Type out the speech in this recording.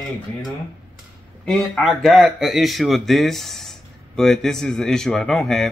Venom. And I got an issue of this, but this is the issue I don't have.